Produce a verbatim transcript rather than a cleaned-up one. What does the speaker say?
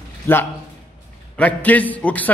لا، ركز واكسب.